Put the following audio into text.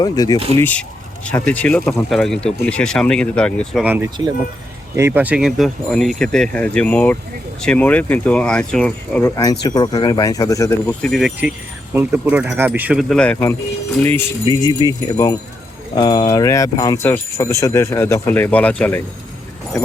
যদিও পুলিশ সাথে ছিল, তখন তারা কিন্তু পুলিশের সামনে কিন্তু তারা কিন্তু স্লোগান দিচ্ছিল। এবং এই পাশে কিন্তু নীলক্ষেতে যে মোড়, সে মোড়ে কিন্তু আইন শৃঙ্খলা রক্ষাকারী বাহিনীর সদস্যদের উপস্থিতি দেখছি। মূলত পুরো ঢাকা বিশ্ববিদ্যালয় এখন পুলিশ, বিজিবি এবং র্যাব, আনসার সদস্যদের দখলে বলা চলে।